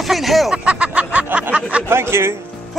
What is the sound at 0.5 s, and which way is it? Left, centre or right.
Speech, right.